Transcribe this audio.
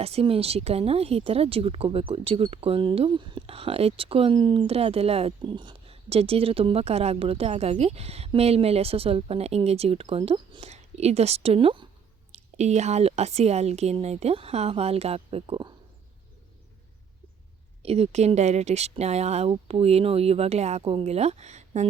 ಹಸಿಮೆಣ್ಸಿಕಾಯಿನ ಈ ಥರ ಜಿಗುಟ್ಕೋಬೇಕು. ಜಿಗುಟ್ಕೊಂಡು ಹೆಚ್ಕೊಂಡ್ರೆ ಅದೆಲ್ಲ ಜಜ್ಜಿದ್ರೆ ತುಂಬ ಖಾರ ಆಗಿಬಿಡುತ್ತೆ. ಹಾಗಾಗಿ ಮೇಲ್ಮೇಲೆ ಸ್ವಲ್ಪನೇ ಹಿಂಗೆ ಜಿಗುಟ್ಕೊಂಡು ಇದಷ್ಟನ್ನು ಈ ಹಾಲು, ಹಸಿ ಹಾಲ್ಗೆ ಏನಿದೆ ಆ ಹಾಲ್ಗೆ ಹಾಕಬೇಕು. ಇದಕ್ಕೇನು ಡೈರೆಕ್ಟ್ ಇಷ್ಟು ಉಪ್ಪು ಏನೂ ಇವಾಗಲೇ ಹಾಕೋಂಗಿಲ್ಲ. ನಾನು.